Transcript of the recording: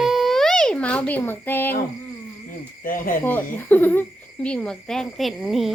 ย เมาบิ่งหมากแตง เอ้า บิ่งแตงแล่นหนี โพด บิ่งหมากแตงเต้นหนี